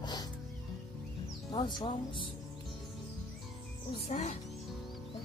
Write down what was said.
Nós vamos usar.